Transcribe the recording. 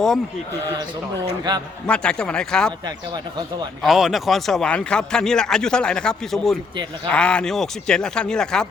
ม สมบูรณ์ครับ มาจากจังหวัดไหนครับ มาจากจังหวัดนครสวรรค์ อ๋อนครสวรรค์ครับท่านนี้แหละอายุเท่าไหร่นะครับพี่สมบูรณ์ 67แล้วครับ นี่67แล้วท่านนี้แหละครับ